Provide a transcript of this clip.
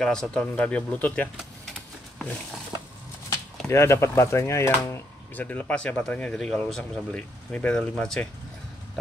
Asatron radio Bluetooth ya. Dia dapat baterainya yang bisa dilepas ya baterainya, jadi kalau rusak bisa beli. Ini B5C.